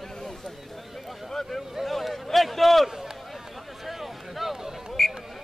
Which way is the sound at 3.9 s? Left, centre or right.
Centre.